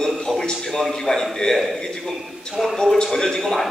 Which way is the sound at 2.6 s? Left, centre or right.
Centre.